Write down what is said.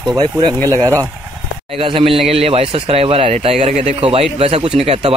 तो भाई पूरे अंगे लगा रहा टाइगर से मिलने के लिए भाई सब्सक्राइबर आ रहे टाइगर के। देखो भाई वैसा कुछ नहीं कहता।